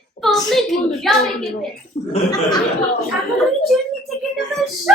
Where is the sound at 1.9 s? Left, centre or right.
Left.